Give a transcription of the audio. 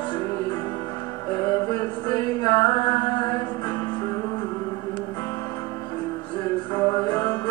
See everything I've been through. Use it for your